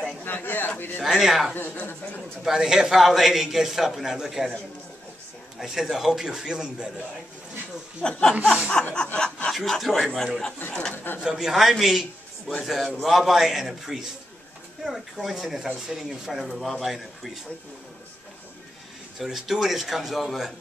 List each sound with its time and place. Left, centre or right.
0.2 s a sound: left
1.0 s speech: centre
1.5 s speech: left
2.4 s a man's voice: centre
5.6 s a man's voice: centre
8.0 s speech: centre
8.9 s snicker: centre
9.5 s speech: centre
11.1 s a man's voice: centre
19.1 s speech: centre